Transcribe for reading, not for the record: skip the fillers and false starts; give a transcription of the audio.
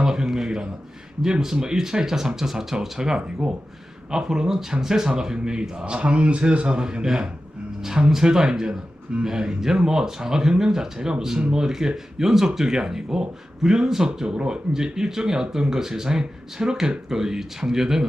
산업혁명이라는 이제 무슨 뭐 1차, 2차, 3차, 4차, 5차가 아니고 앞으로는 창세 산업혁명이다. 창세 산업혁명. 예. 창세다 이제는. 예, 이제는 뭐 산업혁명 자체가 무슨 뭐 이렇게 연속적이 아니고 불연속적으로 이제 일종의 어떤 그 세상이 새롭게 창제되는.